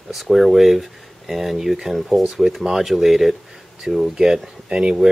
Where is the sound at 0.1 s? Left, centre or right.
Centre.